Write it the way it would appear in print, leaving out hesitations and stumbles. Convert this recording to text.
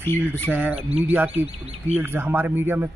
Fields हैं, media की fields हैं, हमारे मीडिया में।